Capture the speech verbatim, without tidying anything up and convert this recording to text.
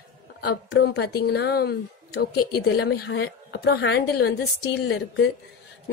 அப்புறம் பார்த்தீங்கன்னா ஓகே, இது எல்லாமே ஹே அப்புறம் ஹேண்டில் வந்து ஸ்டீலில் இருக்குது.